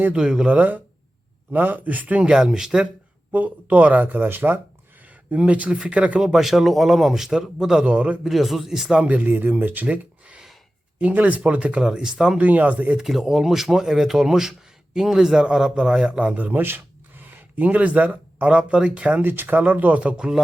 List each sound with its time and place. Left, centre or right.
0.1 s speech: centre
0.5 s speech: right
2.2 s speech: centre
3.3 s speech: right
5.3 s speech: right
6.2 s speech: centre; by 8.2 s right
8.2 s speech: centre
9.0 s speech: right
9.8 s a sound: right
11.0 s speech: right
11.8 s speech: centre
12.4 s speech: right
13.0 s a man's voice: centre; by 19.2 s right
19.2 s speech: right; by 20.4 s centre